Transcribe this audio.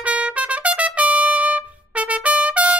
(no speech)